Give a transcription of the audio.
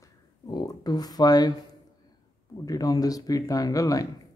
0 to 5, put it on this beta angle line.